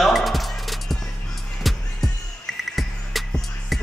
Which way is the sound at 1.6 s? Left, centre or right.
Centre.